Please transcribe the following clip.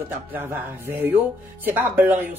T ap travay avè yo, se pa blan yo.